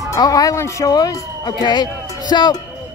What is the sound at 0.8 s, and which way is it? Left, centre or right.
Speech, left.